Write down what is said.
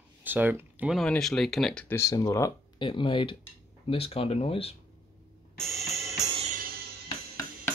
So when I initially connected this cymbal up, it made this kind of noise.